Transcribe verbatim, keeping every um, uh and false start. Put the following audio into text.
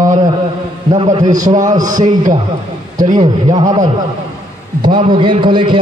और number three Subhash Singh का। चलिए यहाँ पर बाबू गेंद को लेके।